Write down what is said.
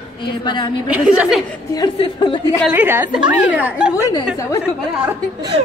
Para mi profesor. Ya sé, tirarse por las escaleras. Mira, es buena esa, bueno, pará.